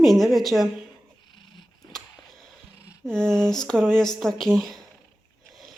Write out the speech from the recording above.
Miny, wiecie, skoro jest taki.